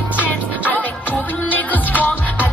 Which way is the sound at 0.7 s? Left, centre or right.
Left.